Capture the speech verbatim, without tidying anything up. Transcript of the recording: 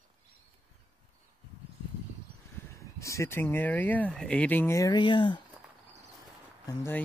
Sitting area, eating area, and they